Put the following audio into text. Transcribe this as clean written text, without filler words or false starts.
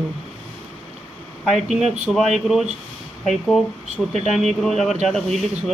IT में सुबह एक रोज़, हाइको सोते टाइम एक रोज़, अगर ज़्यादा खुजली तो सुबह।